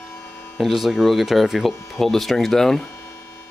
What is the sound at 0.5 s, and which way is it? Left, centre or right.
Speech, centre.